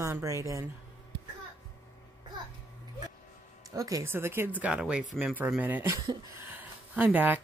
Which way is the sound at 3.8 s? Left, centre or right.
Centre.